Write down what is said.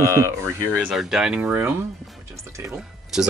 Over here is our dining room, which is the table. Which is